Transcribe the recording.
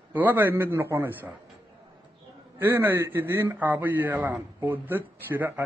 Labay mid noqonaysaa: inay idiin aabo yeelaan oo dad jira.